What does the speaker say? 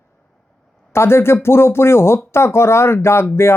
তাদেরকে পুরোপুরি হত্যা করার ডাক দেয়া।